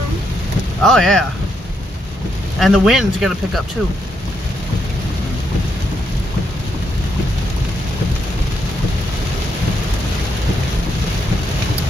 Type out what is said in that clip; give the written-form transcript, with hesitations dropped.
Oh yeah. And the wind's gonna pick up too.